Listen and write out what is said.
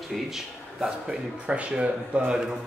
That's putting pressure and burden on.